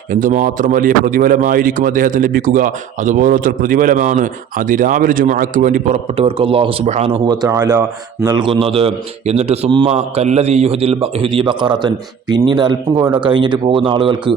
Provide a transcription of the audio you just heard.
എന്തുമാത്രം വലിയ പ്രതിഫലമായിരിക്കും അദ്ദേഹത്തിന് ലഭിക്കുക. അതുപോലത്തെ പ്രതിഫലമാണ് അതിരാവിലെ ജുമുഅക്ക് വേണ്ടി പുറപ്പെട്ടവർക്ക് അല്ലാഹു സുബ്ഹാനഹു വ തആല നൽകുന്നത്. എന്നിട്ട് സുമ്മ കല്ലദീ യുഹ്ദി ബഖറത്തൻ, പിന്നീട് അല്പം കൂടെ കഴിഞ്ഞിട്ട് പോകുന്ന ആളുകൾക്ക്.